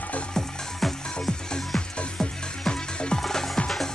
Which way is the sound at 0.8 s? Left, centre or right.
Centre.